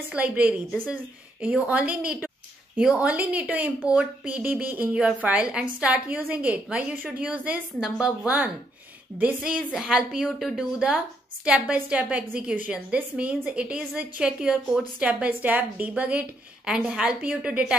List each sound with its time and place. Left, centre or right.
0.1 s speech: right
0.7 s speech: centre
1.4 s a woman's voice: centre
7.8 s a woman's voice: centre